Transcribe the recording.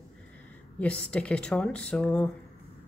You stick it on. So.